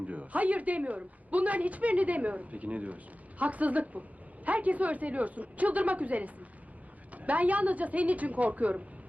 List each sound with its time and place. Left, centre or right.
0.1 s a woman's voice: right